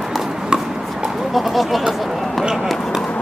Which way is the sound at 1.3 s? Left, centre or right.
Centre.